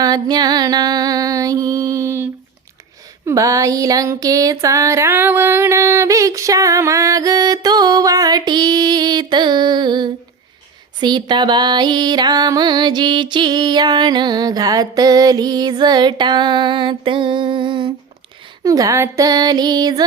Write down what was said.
आज्ञा नाही. बाई लंकेचा रावण भिक्षा मागतो वाटीत, सीताबाई रामजीची आण घातली जटात, घातली.